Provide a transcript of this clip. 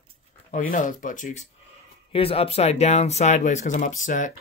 Oh, you know those butt cheeks. Here's upside down, sideways, because I'm upset.